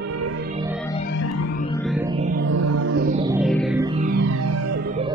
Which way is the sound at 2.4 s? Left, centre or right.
Right.